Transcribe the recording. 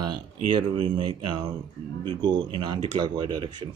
Here we go in anti-clockwise direction.